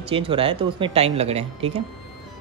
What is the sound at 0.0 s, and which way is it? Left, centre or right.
Speech, centre.